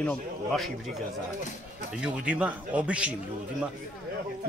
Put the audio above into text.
Baš ih briga za ljudima, običnim ljudima.